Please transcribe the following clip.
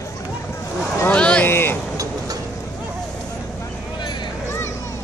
¡Ole!